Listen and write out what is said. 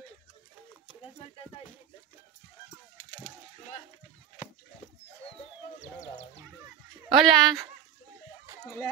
Hola.